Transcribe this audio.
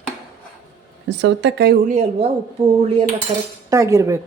ಸೌತೆಕಾಯಿ ಹುಳಿ ಅಲ್ವಾ, ಉಪ್ಪು ಹುಳಿ ಎಲ್ಲ ಕರೆಕ್ಟಾಗಿರಬೇಕು.